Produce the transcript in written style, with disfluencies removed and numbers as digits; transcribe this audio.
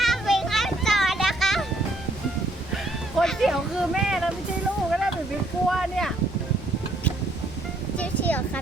ไปข้ามจอนะคะ คนเสียวคือแม่นะไม่ใช่ลูกก็ได้แบบไม่กลัวเนี่ย เฉียวๆค่ะ